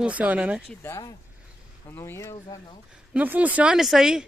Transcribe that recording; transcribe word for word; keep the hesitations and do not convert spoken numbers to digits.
Funciona, né? Te dá. Eu não ia usar, não. Não funciona isso aí.